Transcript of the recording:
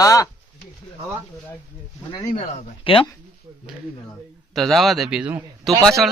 હા. મને નહીં મેળવે ભાઈ. કેમ? મને નહીં મેળવે. તો જવા દે બીજું, તું પાછળ.